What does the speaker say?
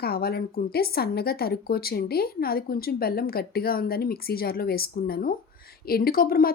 కావాలనుకుంటే సన్నగా తరుక్కోవచ్చండి. నాది కొంచెం బెల్లం గట్టిగా ఉందని మిక్సీ జార్లో వేసుకున్నాను. ఎండు కొబ్బరి.